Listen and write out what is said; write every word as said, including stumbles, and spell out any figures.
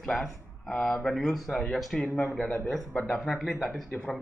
Class uh, when you use uh, S two in-memory database, but definitely that is different.